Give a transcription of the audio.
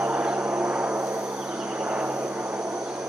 (no speech)